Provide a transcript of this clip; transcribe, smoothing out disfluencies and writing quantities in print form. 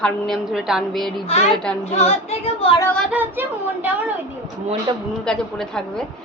Harmonium ধরে টানবে, read ধরে টানবে। সব থেকে বড় কথা হচ্ছে মনটা আমার ওইদিকে, মনটা বুনুর কাছে পড়ে থাকবে।